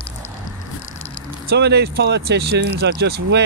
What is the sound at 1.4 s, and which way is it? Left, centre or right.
Speech, right.